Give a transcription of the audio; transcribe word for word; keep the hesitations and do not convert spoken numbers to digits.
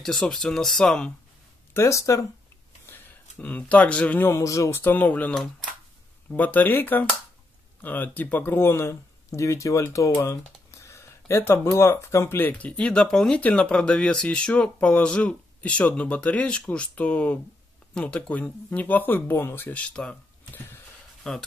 Собственно, сам тестер. Также в нем уже установлена батарейка типа кроны девятивольтовая. Это было в комплекте. И дополнительно продавец еще положил еще одну батареечку, что, ну, такой неплохой бонус, я считаю. Вот.